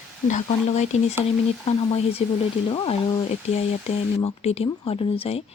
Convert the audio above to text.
ঢাকন লগাই 3-4 মিনিটমান সময় সিজিবলৈ দিলোঁ আৰু এতিয়া ইয়াতে নিমখ দি দিম সোৱাদ অনুযায়ী।